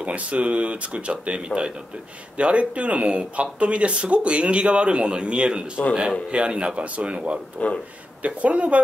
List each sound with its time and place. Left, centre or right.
0.0 s speech: right
7.6 s speech: left
8.2 s speech: right